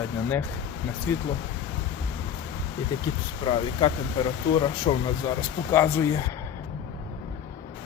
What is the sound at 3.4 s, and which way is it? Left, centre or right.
Speech, centre.